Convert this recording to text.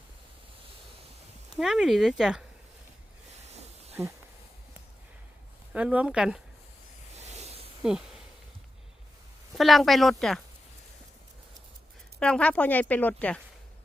งามอีหลีเลยจ้ะ มารวมกัน นี่ ฝรั่งไปรถจ้ะ ฝรั่งพาพ่อใหญ่ไปรถจ้ะ